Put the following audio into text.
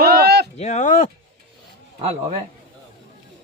જય હો. હાલો હવે.